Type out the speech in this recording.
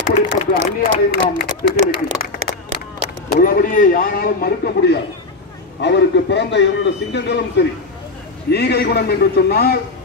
அப்படிப்பட்ட அந்நியாரையும் நாம் பெற்றிருக்கின்றோம். உள்ளபடியே யாராலும் மறுக்க முடியாது. அவருக்கு பிறந்த இரண்டு சிங்கங்களும் சரி, ஈகை குணம் என்று சொன்னால்.